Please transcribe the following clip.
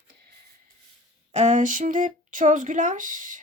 Şimdi çözgüler.